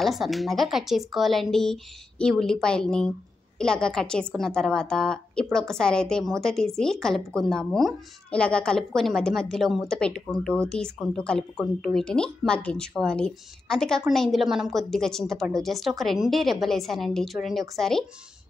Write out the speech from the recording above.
సన్నగా కట్ చేసుకోవాలండి ఈ ఉల్లిపాయల్ని. ఇలాగ కట్ చేసుకున్న తర్వాత ఇప్పుడు ఒకసారి అయితే మూత తీసి కలుపుకుందాము. ఇలాగ కలుపుకొని మధ్య మధ్యలో మూత పెట్టుకుంటూ తీసుకుంటూ కలుపుకుంటూ వీటిని మగ్గించుకోవాలి. అంతేకాకుండా ఇందులో మనం కొద్దిగా చింతపండు జస్ట్ ఒక 2 రెబ్బలు వేసానండి. చూడండి ఒకసారి.